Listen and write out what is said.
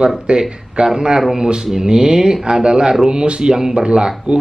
Per T, karena rumus ini adalah rumus yang berlaku.